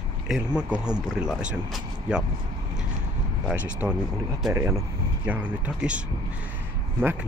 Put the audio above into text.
El Maco hampurilaisen. Ja, tai siis toinen oli ateriana. Ja nyt hakis.